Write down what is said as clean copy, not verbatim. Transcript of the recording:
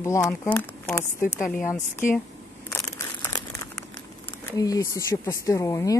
Бланко, пасты итальянские. Есть еще пастерони.